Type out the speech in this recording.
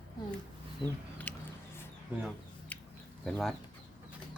อืม เป็นหยัง เป็นหวัด